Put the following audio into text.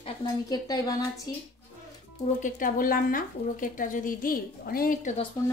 এখন আমি কেকটাই বানাচ্ছি। পুরো কেকটা বললাম না, পুরো কেকটা যদি দিই অনেকটা 10-15।